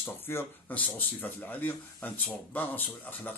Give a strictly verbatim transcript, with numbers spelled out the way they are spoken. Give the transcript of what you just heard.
نستغفر، نسعوا الصفات العالية، نتصربا، نسعوا الأخلاق.